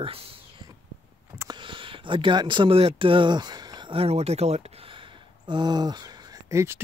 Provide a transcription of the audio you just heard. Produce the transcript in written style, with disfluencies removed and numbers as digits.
I'd gotten some of that, I don't know what they call it, HD.